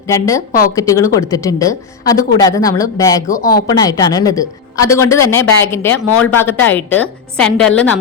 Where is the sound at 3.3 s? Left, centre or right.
Left.